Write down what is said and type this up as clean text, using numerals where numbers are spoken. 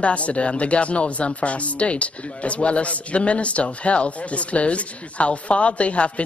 Ambassador and the Governor of Zamfara State, as well as the Minister of Health, disclosed how far they have been.